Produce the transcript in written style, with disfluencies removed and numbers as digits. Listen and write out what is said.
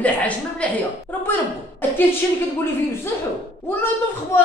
بلا حشمه بلا حيا. ربي ربي انت هادشي اللي كتقولي فيه بصح والله ما في خبار.